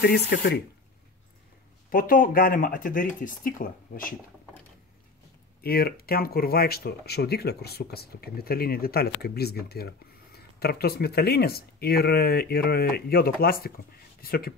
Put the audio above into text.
3, 4. Po to galima atidaryti stiklą, va šitą. Ir ten, kur vaikšto šaudyklė, kur sukasi tokia metalinė detalė, tokia blizganti yra. Tarp tos metalinės ir juodo plastiko tiesiog.